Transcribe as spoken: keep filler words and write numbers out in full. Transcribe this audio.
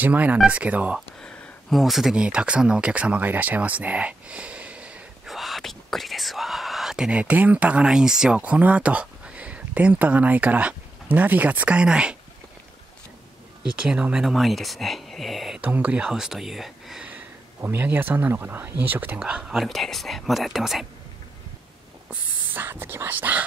時前なんですけど、もうすでにたくさんのお客様がいらっしゃいますね。うわー、びっくりですわー。でね、電波がないんすよ。この後、電波がないから、ナビが使えない。池の目の前にですね、えー、どんぐりハウスというお土産屋さんなのかな、飲食店があるみたいですね。まだやってません。さあ、着きました。